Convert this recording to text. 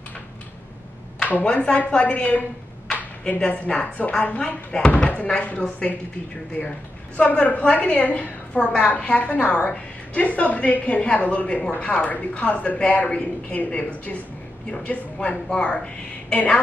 But once I plug it in, it does not. So I like that. That's a nice little safety feature there. So I'm going to plug it in for about half an hour, just so that it can have a little bit more power, because the battery indicated it was just one bar. And I